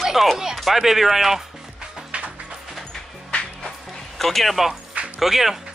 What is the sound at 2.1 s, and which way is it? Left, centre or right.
Music, right.